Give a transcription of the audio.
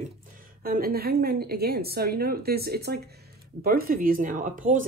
And the Hangman again. So, you know, it's like both of yous now are pausing.